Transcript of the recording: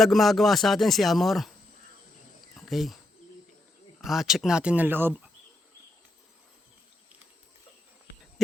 Gumagawa sa atin si Amor. Okay. Check natin ng loob.